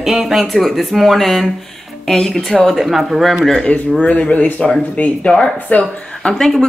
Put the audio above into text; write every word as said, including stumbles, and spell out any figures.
Anything to it this morning, and you can tell that my perimeter is really, really starting to be dark. So I'm thinking we're